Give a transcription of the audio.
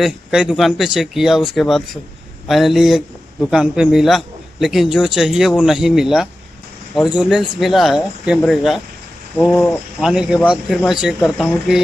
कई दुकान पे चेक किया, उसके बाद फाइनली एक दुकान पे मिला, लेकिन जो चाहिए वो नहीं मिला। और जो लेंस मिला है कैमरे का, वो आने के बाद फिर मैं चेक करता हूँ कि।